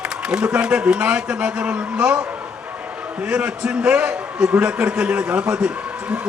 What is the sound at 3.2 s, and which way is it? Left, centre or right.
Speech, centre.